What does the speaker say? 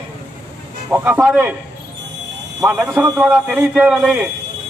ఒక్కసారి మా నిరసన ద్వారా తెలియచేయాలని.